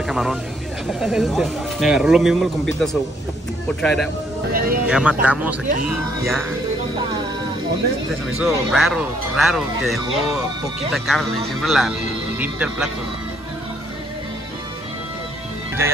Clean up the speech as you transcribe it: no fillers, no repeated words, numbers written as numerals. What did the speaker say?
Camarón. Me agarró lo mismo el compita, so we'll try it out. Ya matamos aquí, ya. Se me hizo raro, raro que dejó poquita carne. Siempre la limpia el plato. Ya.